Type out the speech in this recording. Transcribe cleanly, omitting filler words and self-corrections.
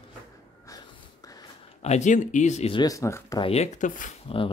Один из известных проектов в